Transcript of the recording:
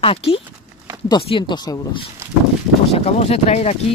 Aquí, 200 euros. Pues acabamos de traer aquí.